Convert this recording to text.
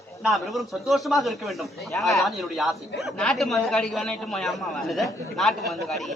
நாம் இருவரும் சந்தோஷமாக இருக்க வேண்டும். அதுதான் என்னுடைய ஆசை. நாட்டு மருந்து கடைக்கு வேணா இட்டு போய் அம்மாவை. நாட்டு மருந்து கடைக்கு.